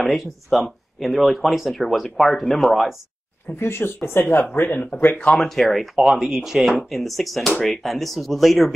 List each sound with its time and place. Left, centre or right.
0.0 s speech: centre
3.5 s speech: left
5.1 s speech: left
5.4 s speech: centre
5.9 s speech: centre